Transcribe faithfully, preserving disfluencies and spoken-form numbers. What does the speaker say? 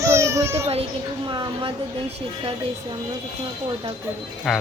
গরিব হইতে পারি, কিন্তু মা আমাদের দিন শিক্ষা দিয়েছে, আমরা সবসময় পর্দা করি।